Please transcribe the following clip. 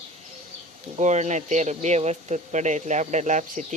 ગોળ ને તેલ બે વસ્તુ જ પડે એટલે આપણે લાપસી.